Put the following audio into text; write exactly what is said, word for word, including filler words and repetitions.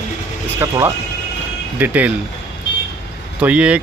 इसका थोड़ा डिटेल। तो ये एक।